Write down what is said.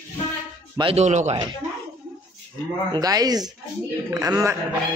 भाई, दोनों का है। गाइस।